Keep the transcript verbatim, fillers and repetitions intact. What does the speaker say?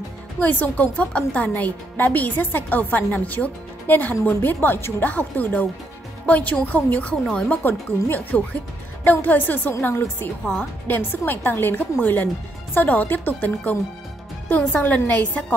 Người dùng công pháp âm tà này đã bị giết sạch ở vạn năm trước, nên hắn muốn biết bọn chúng đã học từ đâu. Bọn chúng không những không nói mà còn cứng miệng khiêu khích, đồng thời sử dụng năng lực dị hóa, đem sức mạnh tăng lên gấp mười lần, sau đó tiếp tục tấn công. Tưởng rằng lần này sẽ có.